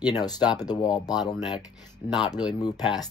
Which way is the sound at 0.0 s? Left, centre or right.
Centre.